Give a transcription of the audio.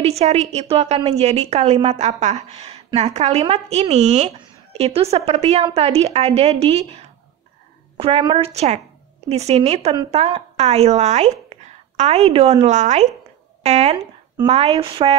Dicari itu akan menjadi kalimat apa. Nah, kalimat ini itu seperti yang tadi ada di grammar check. Di sini tentang I like, I don't like, and my